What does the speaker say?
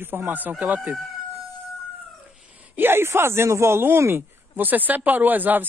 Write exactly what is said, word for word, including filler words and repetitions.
De formação que ela teve. E aí, fazendo volume, você separou as aves.